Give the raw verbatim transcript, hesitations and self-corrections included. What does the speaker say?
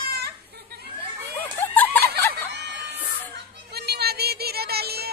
पूर्णिमा दी धीरे डालिए।